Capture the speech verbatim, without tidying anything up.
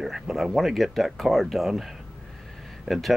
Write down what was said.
But I want to get that car done and test.